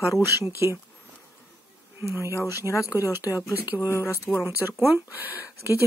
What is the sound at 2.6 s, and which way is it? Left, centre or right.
Speech, left.